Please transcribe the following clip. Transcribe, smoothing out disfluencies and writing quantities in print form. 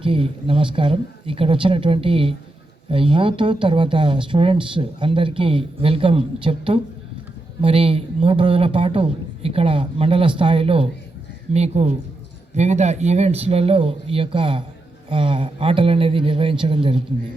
నమస్కారం. ఇక్కడ వచ్చినటువంటి యూత్ తర్వాత స్టూడెంట్స్ అందరికీ welcome చెప్తూ, మరి 3 రోజుల పాటు ఇక్కడ మండల స్థాయిలో మీకు వివిధ ఈవెంట్స్లలో ఈ యొక్క ఆటలు అనేది నిర్వహించడం జరుగుతుంది.